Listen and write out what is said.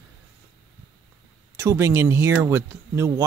Tubing in here with new